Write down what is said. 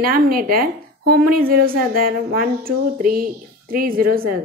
Denominator, how many zeros are there? 1, 2, 3, 3 zeros are.